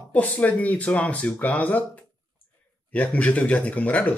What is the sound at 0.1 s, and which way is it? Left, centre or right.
Speech, left.